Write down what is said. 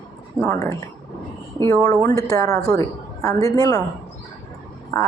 ನೋಡ್ರಿ ಅಲ್ಲಿ 7 ಉಂಡೆ ತಯಾರಾದವು ರೀ ಅಂದಿದ್ನಿಲ್ಲ.